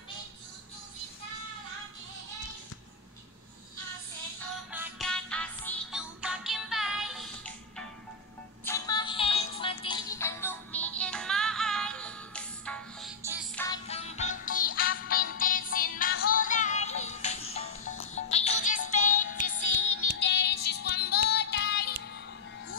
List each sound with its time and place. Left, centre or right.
4.6 s music: centre
13.6 s music: centre
19.5 s music: left